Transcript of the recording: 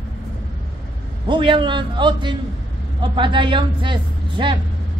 Mówią nam o tym opadające z drzew.